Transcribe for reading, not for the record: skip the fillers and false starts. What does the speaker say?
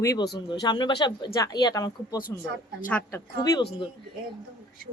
খুবই পছন্দ। সামনের বাসা ইয়াটা আমার খুব পছন্দ, শার্টটা খুবই পছন্দ। একদম।